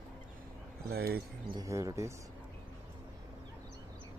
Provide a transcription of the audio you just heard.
Like here it is.